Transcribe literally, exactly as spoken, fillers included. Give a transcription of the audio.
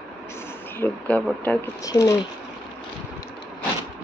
ଲୁଗାପଟା କିଛି ନାହିଁ।